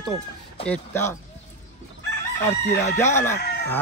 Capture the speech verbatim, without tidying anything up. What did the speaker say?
Está Archila Ayala.